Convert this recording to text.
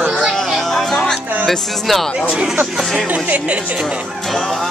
This is not.